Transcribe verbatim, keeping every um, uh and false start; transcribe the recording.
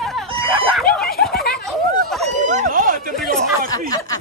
Lord, them big old hard feet.